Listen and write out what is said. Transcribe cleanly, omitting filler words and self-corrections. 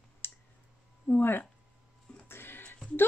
Voilà.